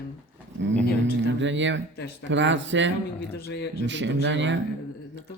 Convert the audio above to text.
Nie wiem, czy tam Nie też tak pracę, mi mówi to, żebym to wzięła. No to